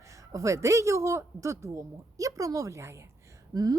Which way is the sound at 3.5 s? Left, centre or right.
Right.